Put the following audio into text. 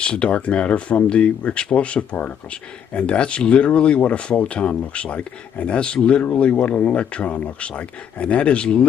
The dark matter from the explosive particles. And that's literally what a photon looks like, and that's literally what an electron looks like, and that is